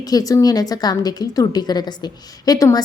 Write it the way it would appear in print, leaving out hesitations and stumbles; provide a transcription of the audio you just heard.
खेचून घेण्याचं काम देखील तुरटी करत असते. हे तुम्हा.